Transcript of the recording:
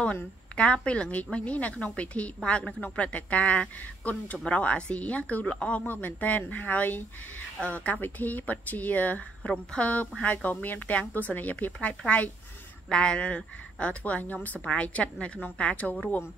នកាលពីល្ងាចមិញនេះនៅក្នុងពិធីបើកនៅក្នុងព្រឹត្តិការណ៍គុនចម្រុះអាស៊ីគឺល្អមើលមែនទែនហើយកម្មវិធីពិតជារំភើបហើយក៏មានទាំងទស្សនីយភាពប្លែកៗដែលធ្វើឲ្យខ្ញុំសប្បាយចិត្តនៅក្នុងការចូលរួម។